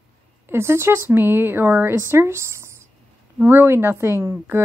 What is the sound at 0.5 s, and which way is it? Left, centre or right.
Speech, right.